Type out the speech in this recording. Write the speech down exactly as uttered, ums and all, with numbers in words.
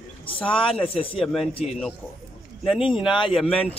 Saa na ɛsɛ sɛ yɛ maintain no kɔ, na ne nyinaa yɛ mental.